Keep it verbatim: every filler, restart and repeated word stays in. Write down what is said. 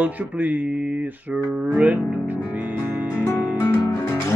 You please surrender to me?